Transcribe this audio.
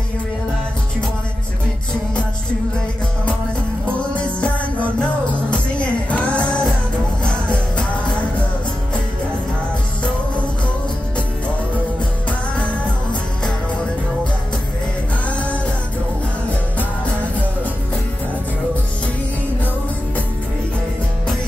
You realize that you want it to be too much, too late, if I'm honest. All this time, God knows I'm singing. I don't I love that I'm so cold, all over my own. I don't wanna know that, babe. I don't I love, that's all she knows.